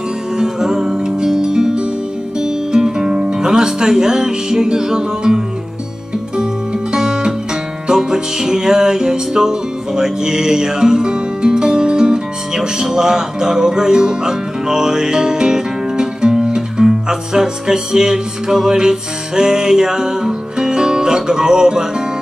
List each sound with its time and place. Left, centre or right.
0.4 s music: centre